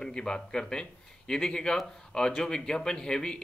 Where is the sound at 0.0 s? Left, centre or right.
Centre.